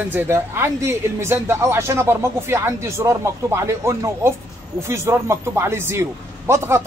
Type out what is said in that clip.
زي ده. عندي الميزان ده أو عشان ابرمجه فيه عندي زرار مكتوب عليه on و off، وفي زرار مكتوب عليه zero. بضغط.